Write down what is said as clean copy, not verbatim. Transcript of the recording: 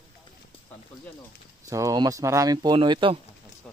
Santol yan, oh. So mas maraming puno ito.